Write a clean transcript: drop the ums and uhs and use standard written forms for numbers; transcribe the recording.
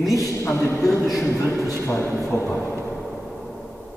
Nicht an den irdischen Wirklichkeiten vorbei.